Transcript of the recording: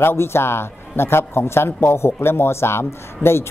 ละวิชานะครับของชั้นป .6 และม .3 ได้